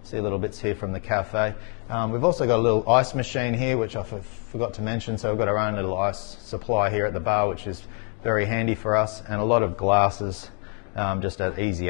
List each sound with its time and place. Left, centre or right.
0.1 s a man's voice: centre